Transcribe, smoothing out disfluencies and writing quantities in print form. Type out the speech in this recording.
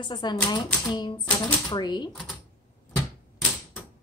This is a 1973.